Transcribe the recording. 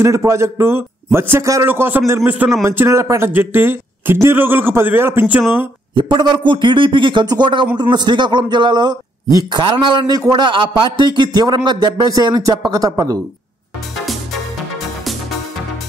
మంచినీటి ప్రాజెక్టు, మత్స్యకారుల కోసం నిర్మిస్తున్న మంచినీళ్లపేట జెట్టి, కిడ్నీ రోగులకు 10,000 పింఛను, ఇప్పటి వరకు టీడీపీకి కంచుకోటగా ఉంటున్న శ్రీకాకుళం జిల్లాలో ఈ కారణాలన్నీ కూడా ఆ పార్టీకి తీవ్రంగా దెబ్బేశాయని చెప్పక తప్పదు.